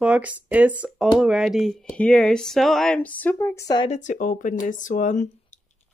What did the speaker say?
Box is already here, so I'm super excited to open this one.